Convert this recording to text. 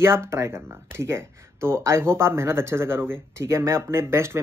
ये आप ट्राई करना, ठीक है। तो I hope आप मेहनत अच्छे से करोगे, ठीक है। मैं अपने बेस्ट वे।